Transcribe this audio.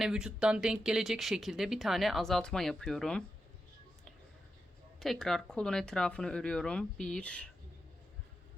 Vücuttan denk gelecek şekilde bir tane azaltma yapıyorum. Tekrar kolun etrafını örüyorum. 1.